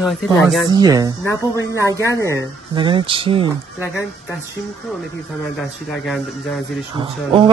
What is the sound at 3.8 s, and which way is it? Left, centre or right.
Speech, centre.